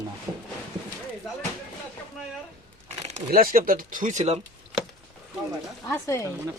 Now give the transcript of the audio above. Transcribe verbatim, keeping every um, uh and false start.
Glass cup তো থুইছিলাম। আছে।